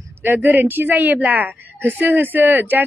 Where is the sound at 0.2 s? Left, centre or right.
Right.